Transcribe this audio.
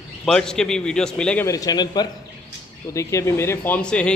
Birds के भी videos मिलेंगे मेरे चैनल पर। तो देखिए अभी मेरे फॉर्म से है।